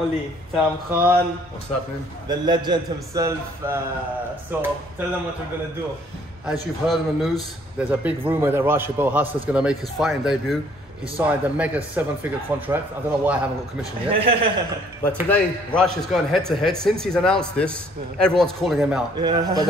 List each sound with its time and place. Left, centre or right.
0.6 s a man's voice: centre
2.2 s a man's voice: centre
6.4 s speech: centre
14.1 s a man's voice: centre
15.2 s speech: centre
19.1 s a man's voice: centre